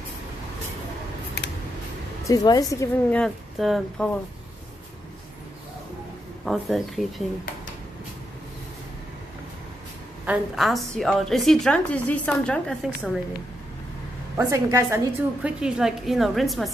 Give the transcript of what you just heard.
Dude, why is he giving her the power? Out there creeping. And asks you out. Is he drunk? Does he sound drunk? I think so, maybe. One second, guys. I need to quickly, like, rinse myself.